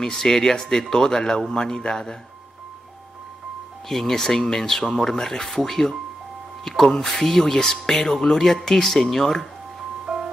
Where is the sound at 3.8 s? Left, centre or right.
Centre.